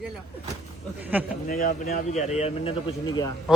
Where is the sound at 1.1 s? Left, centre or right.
Centre.